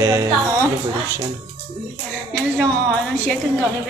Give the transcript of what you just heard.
Lub siab. Nyob zoo, zoo siab kawg nkaus li.